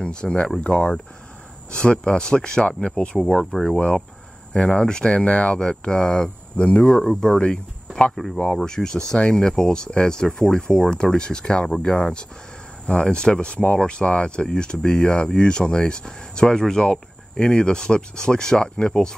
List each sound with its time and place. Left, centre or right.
0.0 s speech: centre
3.5 s speech: centre
4.6 s speech: centre
6.5 s speech: left
6.8 s speech: centre